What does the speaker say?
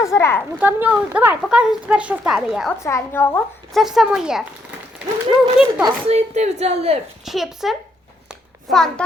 Назаре, ну там в нього. Давай, показуй тепер, що в тебе є. Оце в нього. Це все моє. Ну, крім того. Для суєти взяли. Чіпси, фанта.